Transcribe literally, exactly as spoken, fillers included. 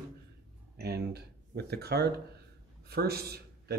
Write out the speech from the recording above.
And with the card, first, then.